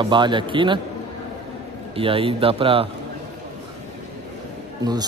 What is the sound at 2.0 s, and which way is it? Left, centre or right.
Speech, centre.